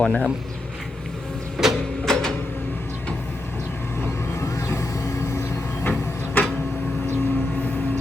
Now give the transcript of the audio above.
ก่อนนะครับ